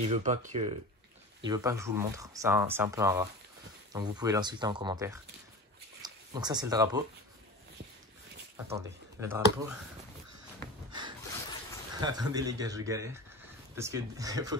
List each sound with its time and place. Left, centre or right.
0.0 s speech: centre
8.6 s speech: centre
10.9 s snort: centre
12.0 s speech: centre